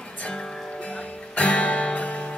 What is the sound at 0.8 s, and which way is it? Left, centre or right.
Music, left.